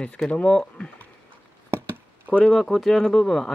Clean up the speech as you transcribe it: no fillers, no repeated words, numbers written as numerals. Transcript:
ですけども、これはこちらの部分は。